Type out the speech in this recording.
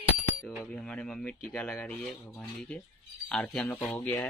तो अभी हमारे मम्मी टीका लगा रही है भगवान जी के। आरती हम लोग का हो गया है।